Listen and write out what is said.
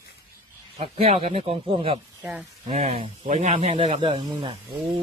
ผักแพรวครับในกองโฟมครับ จ้ะ สวยงามแห้งเลยครับเด้อมึงนะโอ้